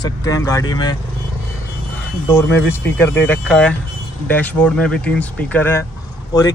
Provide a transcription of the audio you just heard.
सकते हैं गाड़ी में डोर में भी स्पीकर दे रखा है, डैशबोर्ड में भी 3 स्पीकर है और एक।